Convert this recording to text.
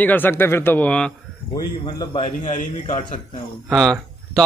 नहीं कर सकते फिर तो वो। हाँ वही मतलब वायरिंग वायरिंग भी काट सकते हैं वो। हाँ। तो।